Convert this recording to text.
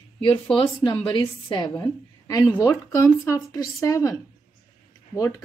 Your first number is 7. And what comes after 7? What